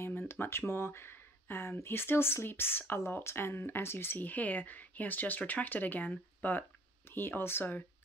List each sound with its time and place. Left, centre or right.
0.3 s speech: left
7.1 s speech: left